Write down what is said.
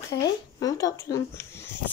Okay, I'll talk to them.